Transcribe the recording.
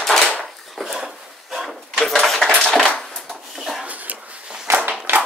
Prepáč.